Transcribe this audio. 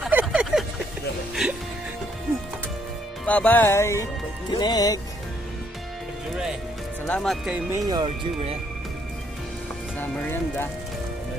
Bye-bye. Tinik. Jure. Salamat kay Mayor Jure sa merienda.